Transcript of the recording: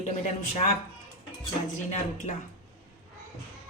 ટમેટાનું શાક, બાજરીના રોટલા.